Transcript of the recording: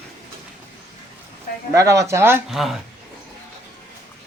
বেটা বাচ্চা না? হ্যাঁ।